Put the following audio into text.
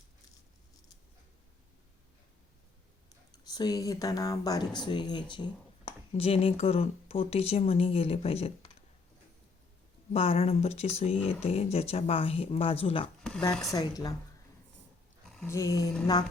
सुई घेताना बारीक सुई घ्यायची, जेणेकरून पोतीचे मणी गेले पाहिजेत. 12 नंबरची सुई येते, ज्याच्या बाजूला बॅक साईडला जे नाक.